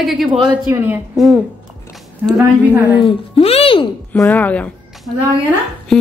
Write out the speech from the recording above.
क्योंकि बहुत अच्छी बनी है। रुद्रांश भी खा रहा है। मजा आ गया। मजा आ गया ना?